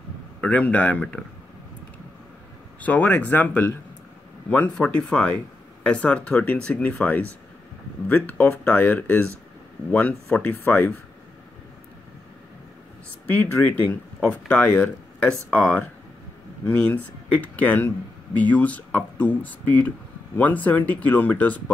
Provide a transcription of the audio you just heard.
Rim diameter. So our example 145 SR13 signifies width of tire is 145. Speed rating of tire SR means it can be used up to speed 170 km per